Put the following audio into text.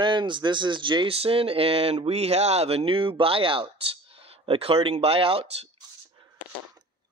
Friends, this is Jason, and we have a new buyout, a karting buyout.